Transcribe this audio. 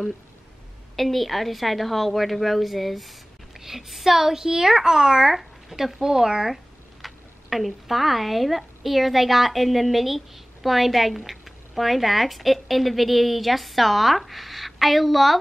In the other side of the hall were the roses. So here are the 5 ears I got in the mini blind bags in the video you just saw. I love